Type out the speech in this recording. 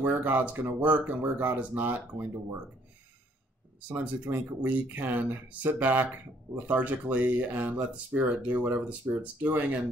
Where God's going to work and where God is not going to work. Sometimes we think we can sit back lethargically and let the Spirit do whatever the Spirit's doing, and